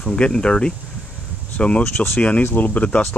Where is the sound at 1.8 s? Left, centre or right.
Left.